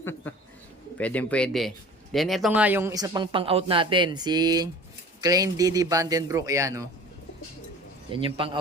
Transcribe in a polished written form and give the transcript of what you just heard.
Pwede pwede. Then ito nga yung isa pang pang-out natin, si Klein Didi Vandenbroek, ayan oh. Yan yung pang